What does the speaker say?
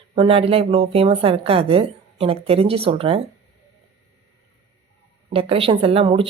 முன்னாடிலாம் இவ்வளோ ஃபேமஸாக இருக்காது, எனக்கு தெரிஞ்சு சொல்கிறேன். டெக்கரேஷன்ஸ் எல்லாம் முடிச்சு.